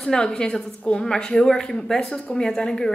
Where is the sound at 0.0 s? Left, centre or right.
Centre.